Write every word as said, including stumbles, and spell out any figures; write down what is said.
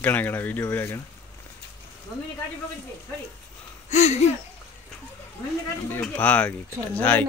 ઘણા ઘણા વિડીયો બધા ઘણા. ભાગ જાય.